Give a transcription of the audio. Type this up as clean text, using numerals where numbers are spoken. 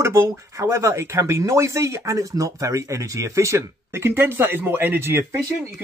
Audible, however, it can be noisy and it's not very energy efficient. The condenser is more energy efficient. You